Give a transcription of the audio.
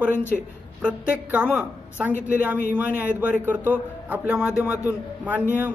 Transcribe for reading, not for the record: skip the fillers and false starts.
पर्यंतचे प्रत्येक कामं सांगितलेले आम्ही इमानी ऐतबारे करतो. आपल्या माध्यमातून माननीय.